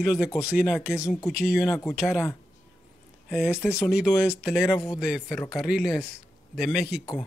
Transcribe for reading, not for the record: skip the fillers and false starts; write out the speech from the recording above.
De cocina, que es un cuchillo y una cuchara. Este sonido es telégrafo de ferrocarriles de México.